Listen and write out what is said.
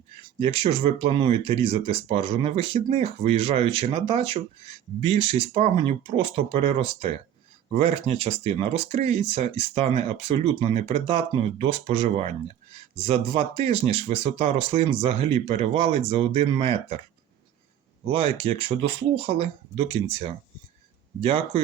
Якщо ж ви плануєте різати спаржу на вихідних, виїжджаючи на дачу, більшість пагонів просто переросте. Верхня частина розкриється і стане абсолютно непридатною до споживання. За 2 тижні ж висота рослин взагалі перевалить за 1 метр. Лайк, якщо дослухали до кінця. Дякую.